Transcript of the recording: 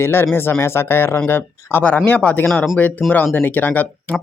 எல்லாருமே செமையாக சாக்காயிடுறாங்க. அப்போ ரம்யா பார்த்தீங்கன்னா ரொம்ப திமிரா வந்து நிற்கிறாங்க.